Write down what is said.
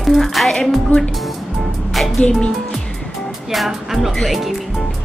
I am good at gaming. Yeah, I'm not good at gaming.